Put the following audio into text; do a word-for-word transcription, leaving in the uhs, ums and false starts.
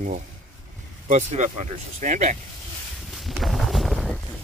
We'll bust it up, Hunter, so stand back.